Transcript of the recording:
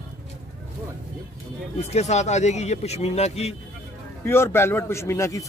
इसके साथ आ जाएगी ये पश्मीना की प्योर वेलवेट पश्मीना की।